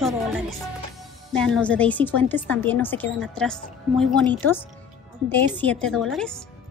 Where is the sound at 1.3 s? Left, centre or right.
Centre.